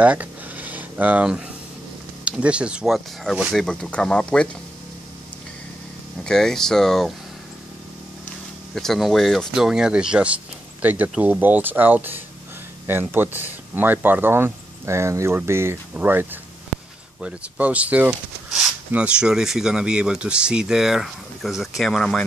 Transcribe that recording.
Back. This is what I was able to come up with. Okay, so it's a way of doing it. It's just take the two bolts out and put my part on, and it will be right where it's supposed to. Not sure if you're gonna be able to see there because the camera might